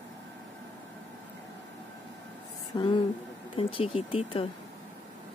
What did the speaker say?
Son tan chiquititos.